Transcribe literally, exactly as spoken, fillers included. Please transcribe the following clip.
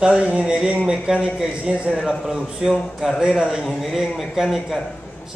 De Ingeniería en Mecánica y Ciencias de la Producción, carrera de Ingeniería en Mecánica.